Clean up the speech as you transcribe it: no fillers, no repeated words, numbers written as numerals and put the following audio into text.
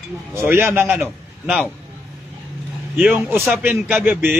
So yan ang ano. Now, yung usapin kagabi,